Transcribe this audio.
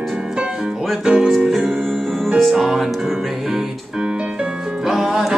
With those blues on parade. But